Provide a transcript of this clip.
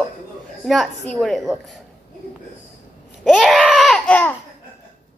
Not see what it looks. Yeah!